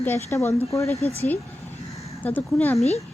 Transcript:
গ্যাসটা বন্ধ করে রেখেছি। ততক্ষণে আমি